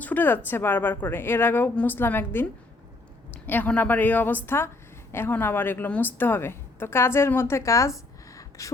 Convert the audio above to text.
ছুটে যাচ্ছে বারবার করে। এর আগেও মুছলাম একদিন, এখন আবার এই অবস্থা, এখন আবার এগুলো মুছতে হবে। তো কাজের মধ্যে কাজ।